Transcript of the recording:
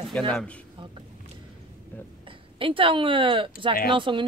Ganhamos. Ok. Então, já que não são.